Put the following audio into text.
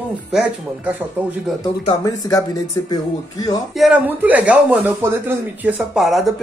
Fat, mano, caixotão gigantão do tamanho desse gabinete CPU aqui, ó. E era muito legal, mano, eu poder transmitir essa parada.